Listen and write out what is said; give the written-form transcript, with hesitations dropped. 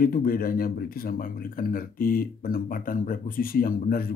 Itu bedanya British sama American, ngerti penempatan preposisi yang benar.